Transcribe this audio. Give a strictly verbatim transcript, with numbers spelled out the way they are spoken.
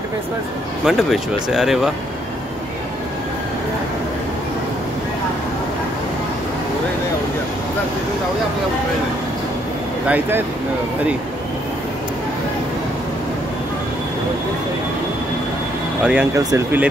मंडपेश्वर से. अरे वाह. जायचं आहे घरी. और ये अंकल सेल्फी ले.